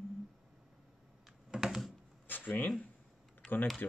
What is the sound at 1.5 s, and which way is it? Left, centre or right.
Computer keyboard, centre.